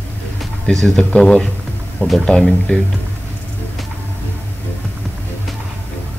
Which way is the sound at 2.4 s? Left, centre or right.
Centre.